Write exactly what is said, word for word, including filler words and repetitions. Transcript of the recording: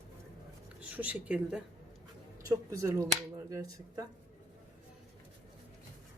Şu şekilde. Çok güzel oluyorlar gerçekten.